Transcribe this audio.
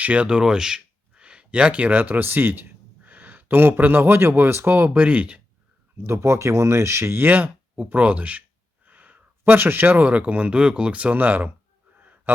Ще дорожчі, як і Retro City. Тому при нагоді обов'язково беріть, допоки вони ще є у продажі. В першу чергу рекомендую колекціонерам.